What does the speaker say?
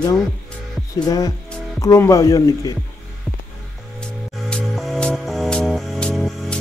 ଯାଉଁ ସିଧା chrome browser ନିକେ।